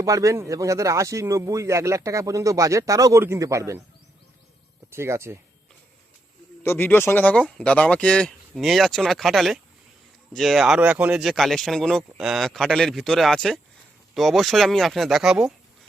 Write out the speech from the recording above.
পারবেন এবং যাদের 80, 90, 1 লাখ টাকা পর্যন্ত বাজেট, তারাও গরু কিনতে পারবেন। তো ঠিক আছে, তো ভিডিওর সঙ্গে থাকো। দাদা আমাকে নিয়ে যাচ্ছে না খাটালে, যে আরও এখন যে কালেকশানগুলো খাটালের ভিতরে আছে, তো অবশ্যই আমি আপনাকে দেখাবো।